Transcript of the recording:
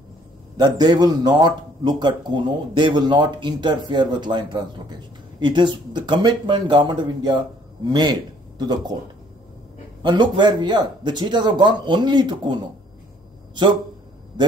That they will not look at Kuno, they will not interfere with lion translocation. It is the commitment Government of India made to the court. And look where we are. The cheetahs have gone only to Kuno. So there